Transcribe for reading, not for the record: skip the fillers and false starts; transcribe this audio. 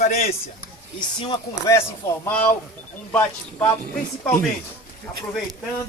E sim uma conversa informal, um bate-papo, principalmente aproveitando.